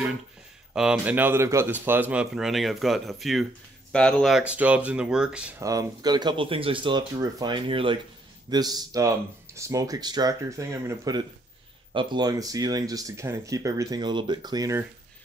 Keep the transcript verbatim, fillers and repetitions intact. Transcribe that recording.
Soon. Um, and now that I've got this plasma up and running, I've got a few battle axe jobs in the works. Um, I've got a couple of things I still have to refine here, like this um, smoke extractor thing. I'm gonna put it up along the ceiling just to kind of keep everything a little bit cleaner.